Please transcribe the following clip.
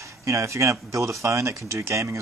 You know, if you're going to build a phone that can do gaming